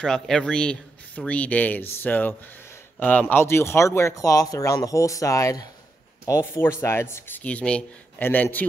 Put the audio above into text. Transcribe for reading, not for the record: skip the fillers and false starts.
Truck every 3 days. So I'll do hardware cloth around the whole side, all four sides, excuse me, and then two.